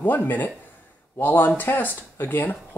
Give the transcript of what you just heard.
1 minute. While on test, again,